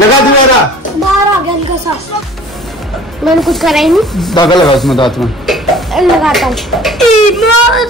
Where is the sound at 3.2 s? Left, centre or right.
Centre.